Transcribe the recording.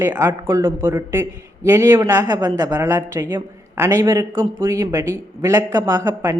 ஆட்கொள்ளும் பொருட்டு எளியவனாக வந்த வரலாற்றையும் அனைவருக்கும் புரியும்படி விளக்கமாக.